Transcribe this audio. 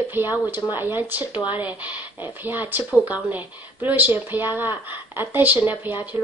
ဘုရားကို ကျွန်မ အရမ်းချစ်သွားတယ်။ ဘုရားချစ်ဖို့ကောင်းတယ်။ ပြီးလို့ရှိရင် ဘုရားက အသက်ရှင်တဲ့ဘုရားဖြစ်